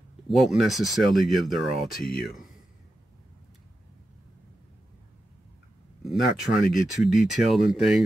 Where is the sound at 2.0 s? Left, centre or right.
Left.